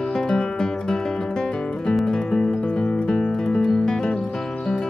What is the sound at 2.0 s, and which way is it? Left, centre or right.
Music, centre.